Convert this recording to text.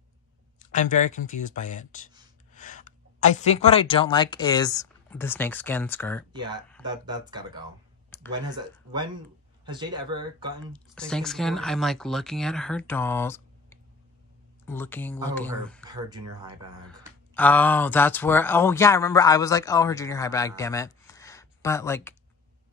I'm very confused by it. I think what I don't like is the snakeskin skirt. Yeah, that's gotta go. When has Jade ever gotten snakeskin? I'm like looking at her dolls. Looking. Oh, her junior high bag. Oh, that's where. Oh, yeah, I remember I was like, oh, her junior high bag, damn it. But like,